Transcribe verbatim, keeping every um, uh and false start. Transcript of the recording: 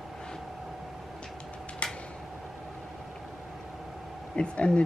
It's in the